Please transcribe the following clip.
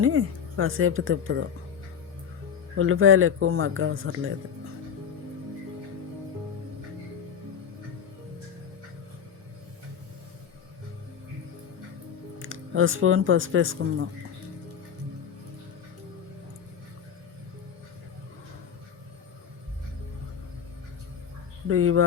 కాసేపు తిప్పుదాం. ఉల్లిపాయలు ఎక్కువ మగ్గ అవసరం లేదు. ఒక స్పూన్ పసుపు వేసుకుందాం. ఇప్పుడు ఈ